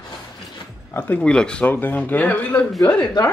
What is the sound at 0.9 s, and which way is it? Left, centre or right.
Speech, left.